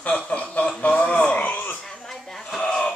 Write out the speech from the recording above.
Oh. At my back.